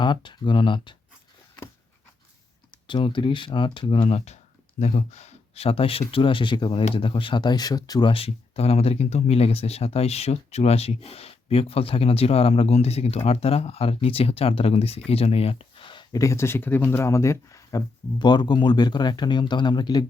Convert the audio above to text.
8 গুণন 8, 34 8 গুণন 8। দেখো 2784 শিক্ষার্থী বন্ধুরা, এই যে দেখো 2784, তাহলে আমাদের কিন্তু মিলে গেছে 2784। বিয়োগফল থাকে না 0, আর আমরা গুণ দিছি কিন্তু 8 দ্বারা, আর নিচে হচ্ছে 8 দ্বারা গুণ দিছি, এই জন্য এই 8। এটাই হচ্ছে শিক্ষার্থী বন্ধুরা আমাদের বর্গমূল বের করার একটা নিয়ম। তাহলে আমরা কি লিখব?